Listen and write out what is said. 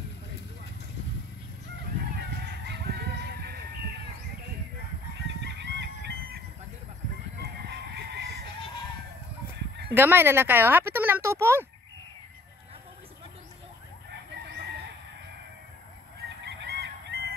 Gamay na lang kayo. Hapit naman ang tupong.